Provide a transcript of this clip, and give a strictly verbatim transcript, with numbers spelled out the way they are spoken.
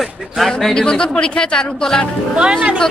নিবন্ধন পরীক্ষায় চারুকলার শিক্ষক।